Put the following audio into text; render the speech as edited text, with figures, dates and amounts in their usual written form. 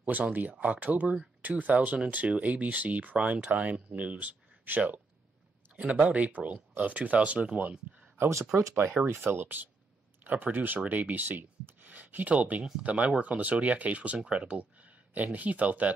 Was on the October 2002 ABC Primetime News show. In about April of 2001, I was approached by Harry Phillips, a producer at ABC. He told me that my work on the Zodiac case was incredible, and he felt that